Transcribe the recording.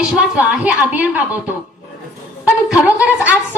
वाचवा हे अभियान राबवतो, पण खरोखरच आज.